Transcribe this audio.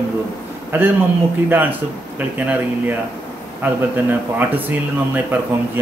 തോന്നുന്നു. അത് മമ്മൂക്കി ഡാൻസ് കളിക്കാൻ അറിയില്ല, അതുപോലെ തന്നെ പാട്ട് സീനിൽ നന്നായി പെർഫോം ചെയ്യാൻ.